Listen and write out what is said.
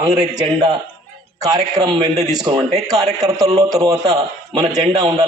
కాంగ్రెస్ జెండా కార్యక్రమం ఎందుకు తీసుకున్నామంటే కార్యకర్తల్లో తర్వాత మన జెండా ఉండాలి.